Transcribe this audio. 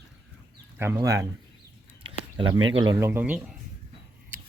ทำเมื่อวาน ตลับเมตรก็หล่นลงตรงนี้